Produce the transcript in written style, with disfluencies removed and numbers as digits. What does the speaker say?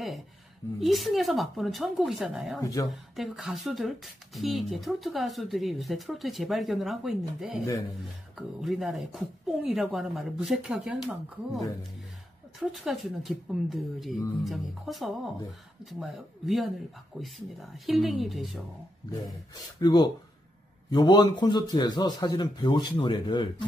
이승에서 맛보는 천국이잖아요. 그죠? 근데 그 가수들, 특히 이제 트로트 가수들이 요새 트로트의 재발견을 하고 있는데 네네네. 그 우리나라의 국뽕이라고 하는 말을 무색하게 할 만큼 네네네. 트로트가 주는 기쁨들이 굉장히 커서 정말 위안을 받고 있습니다. 힐링이 되죠. 네. 그리고 요번 콘서트에서 사실은 배호 씨 노래를.